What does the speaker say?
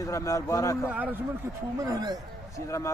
راه مع البركة. عرج من كتفو من هنا. سيد راه مع.